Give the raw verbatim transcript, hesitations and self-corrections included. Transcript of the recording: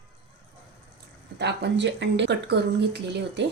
आता आपण जे अंडे कट करून घेतलेले होते.